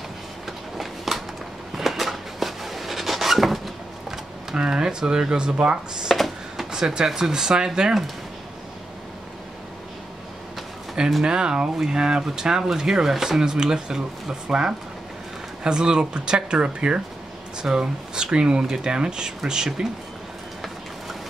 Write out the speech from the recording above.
Alright, so there goes the box. Set that to the side there. And now we have a tablet here. As soon as we lift the flap, has a little protector up here, so the screen won't get damaged for shipping.